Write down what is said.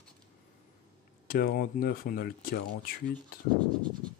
49, on a le 48.